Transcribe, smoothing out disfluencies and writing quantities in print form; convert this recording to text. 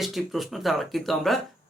প্রশ্ন তারা কিন্তু আমরা।